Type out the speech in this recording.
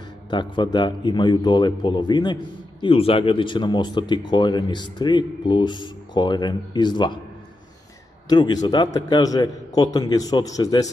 takva da imaju dole polovine i u zagradi će nam ostati koren iz 3 plus koren iz 2. Drugi zadatak kaže kotangens od 60